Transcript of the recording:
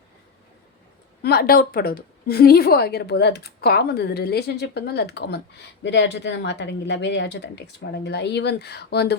Doubt ಪಡೋದು ನೀವು ಆಗಿರ್ಬೋದು. ಅದು ಕಾಮನ್. ಅದು ರಿಲೇಷನ್ಶಿಪ್ ಅಂದಮೇಲೆ ಅದು ಕಾಮನ್. ಬೇರೆ ಯಾರ ಜೊತೆ ಮಾತಾಡೋಂಗಿಲ್ಲ, ಬೇರೆ ಯಾರ ಜೊತೆ ಟೆಕ್ಸ್ಟ್ ಮಾಡೋಂಗಿಲ್ಲ. ಈವನ್ ಒಂದು.